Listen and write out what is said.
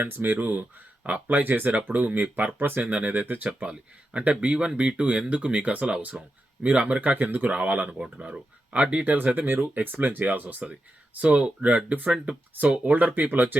మీరు అప్లై చేసేటప్పుడు మీ పర్పస్ ఏందనేది అయితే చెప్పాలి. అంటే B1 B2 ఎందుకు మీకు అసలు అవసరం, మీరు అమెరికాకి ఎందుకు రావాలనుకుంటున్నారు, ఆ డీటెయిల్స్ అయితే మీరు ఎక్స్ప్లెయిన్ చేయాల్సి వస్తుంది. So different, so older people వచ్చి.